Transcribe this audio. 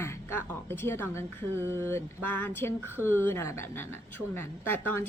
ก็ออกไปเที่ยวตอนกลางคืน บ้านเที่ยงคืนอะไรแบบนั้นอะช่วงนั้น แต่ตอน